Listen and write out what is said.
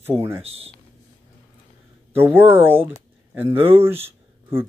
Fullness. The world and those who